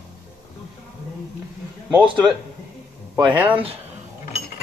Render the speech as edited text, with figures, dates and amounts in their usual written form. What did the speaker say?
Most of it by hand.